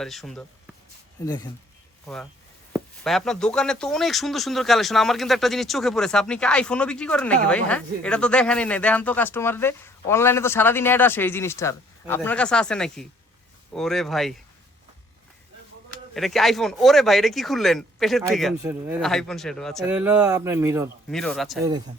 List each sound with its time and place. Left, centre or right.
0.0 s speech: centre
2.7 s speech: centre
16.1 s speech: centre